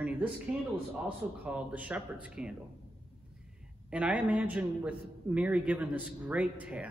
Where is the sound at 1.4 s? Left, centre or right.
Centre.